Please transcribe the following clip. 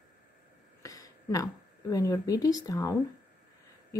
Now, when your bead is down, you